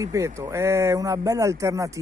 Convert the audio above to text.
Ripeto, è una bella alternativa.